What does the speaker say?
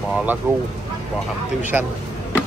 Bò lagu, bò hầm tiêu xanh.